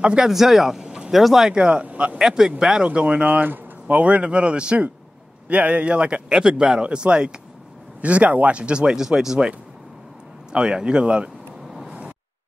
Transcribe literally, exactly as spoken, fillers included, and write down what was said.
I forgot to tell y'all, there's like a, a epic battle going on while we're in the middle of the shoot. Yeah, yeah, yeah, like an epic battle. It's like, you just gotta watch it. Just wait, just wait, just wait. Oh yeah, you're gonna love it.